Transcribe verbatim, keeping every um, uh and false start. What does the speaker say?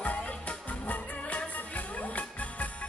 I'm holding on to you.